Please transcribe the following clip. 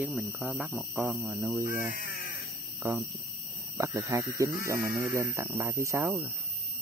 Mình có bắt một con mà nuôi con bắt được 2,9 kg rồi mà nuôi lên tận 3,6 kg rồi.